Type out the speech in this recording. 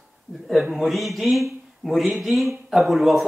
Murîdî Ebûl Wefa.